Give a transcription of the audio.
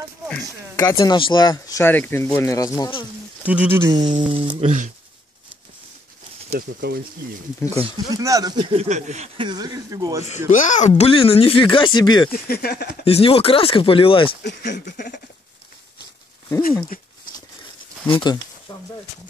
Катя нашла шарик пейнтбольный размокший. Ту-ду-ду-ду. Сейчас мы кого-нибудь кинем. Ну-ка. Не надо. Не знаю, как фигово отстирать. А, блин, ну нифига себе! Из него краска полилась. Ну-ка.